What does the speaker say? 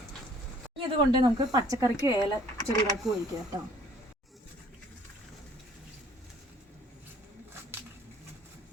ഇനി ഇതുകൊണ്ട് നമുക്ക് പച്ചക്കറിക്കും ഏല ചെടികൾക്കും ഒഴിക്കാം കേട്ടോ.